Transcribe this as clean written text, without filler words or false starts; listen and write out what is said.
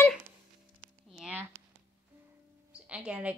Yeah. I gotta